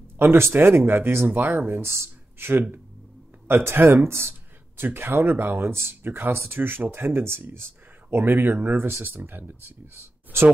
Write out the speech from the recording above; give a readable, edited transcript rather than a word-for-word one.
Understanding that these environments should attempt to counterbalance your constitutional tendencies or maybe your nervous system tendencies. So